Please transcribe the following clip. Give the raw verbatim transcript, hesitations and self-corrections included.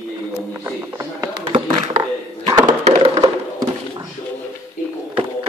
Nederland niet vindt. Maar dan begint de scholen. Ik kom gewoon.